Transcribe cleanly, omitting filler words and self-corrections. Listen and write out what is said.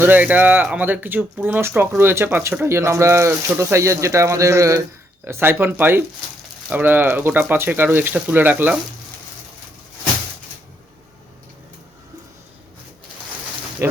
বন্ধুরা, এটা আমাদের কিছু পুরনো স্টক রয়েছে 5-6টা, এই জন্য আমরা ছোটো সাইজের যেটা আমাদের সাইফন পাইপ আমরা গোটা পাঁচেক আরও এক্সট্রা তুলে রাখলাম।